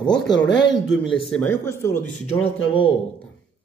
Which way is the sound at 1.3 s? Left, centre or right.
Centre.